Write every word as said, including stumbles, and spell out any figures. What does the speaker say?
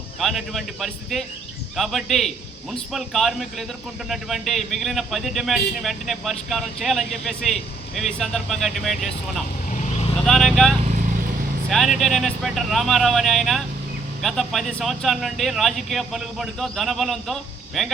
కానటువంటి పరిస్థితి. కాబట్టి మున్సిపల్ కార్మికులు ఎదుర్కొంటున్నటువంటి మిగిలిన పది డిమాండ్స్ని వెంటనే పరిష్కారం చేయాలని చెప్పేసి మేము ఈ సందర్భంగా డిమాండ్ చేస్తున్నాం. ప్రధానంగా శానిటరీ ఇన్స్పెక్టర్ రామారావు అని ఆయన గత పది సంవత్సరాల నుండి రాజకీయ పలుకుబడితో, ధనబలంతో వెంకట.